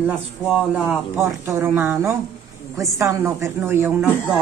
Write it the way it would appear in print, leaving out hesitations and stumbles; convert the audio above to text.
La scuola Porto Romano, quest'anno per noi è un orgoglio.